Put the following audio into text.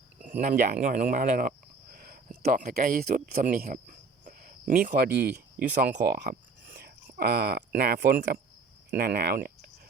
น้ำยางย่อยลงมาแล้วเนาะ ตอกให้ใกล้ที่สุดส่ำนี้ครับ มีข้อดีอยู่สองข้อครับ หน้าฝนกับหน้าหนาวเนี่ย